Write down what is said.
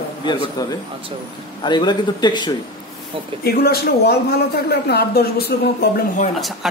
বিয়ার করতে হবে। আচ্ছা, ওকে। আর এগুলো কিন্তু টেকসই। ওকে। এগুলো আসলে ওয়াল ভালো থাকলে আপনার 8-10 বছরের কোনো প্রবলেম হয় না। আচ্ছা।